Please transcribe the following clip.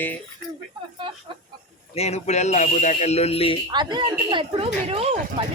నేను ఇప్పుడు వెళ్ళాపు దాకా లొల్లి. అదే అంటున్నా, ఇప్పుడు మీరు మళ్ళీ.